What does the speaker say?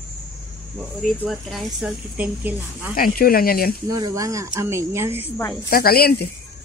Ahorita voy a traer sol que tengo que lavar. Tan chula, doña Leona. No lo van a meñar. Está caliente.